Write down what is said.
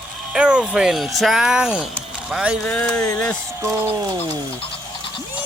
Elephant ช้าง ไปเลย Let's go.